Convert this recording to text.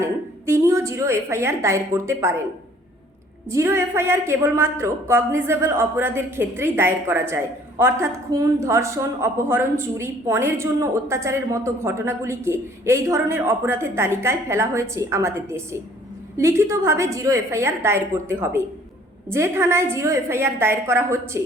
তিনিও zero FIR দায়ের করতে পারেন। জিরো এফআইআর কেবলমাত্র কগনিজেবল অপরাধের ক্ষেত্রেই দায়ের করা যায়, অর্থাৎ খুন, ধর্ষণ, অপহরণ, চুরি, পণের জন্য অত্যাচারের মতো ঘটনাগুলিকে এই ধরনের অপরাধের তালিকায় ফেলা হয়েছে আমাদের দেশে। লিখিতভাবে জিরো এফআইআর দায়ের করতে হবে। যে থানায় জিরো এফআইআর দায়ের করা হচ্ছে,